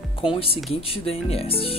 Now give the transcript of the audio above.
Com os seguintes DNS.